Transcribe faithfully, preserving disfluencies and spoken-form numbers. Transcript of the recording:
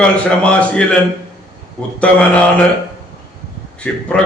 ക്ഷമാശീലൻ ഉത്തമനാണ്. ക്ഷിപ്ര.